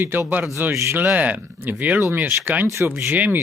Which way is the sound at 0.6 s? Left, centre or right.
Right.